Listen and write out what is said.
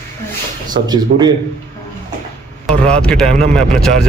सब चीज़ पूरी है। और रात के टाइम ना मैं अपना चार्जर।